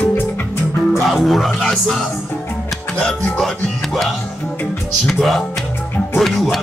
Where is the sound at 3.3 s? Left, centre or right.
Centre.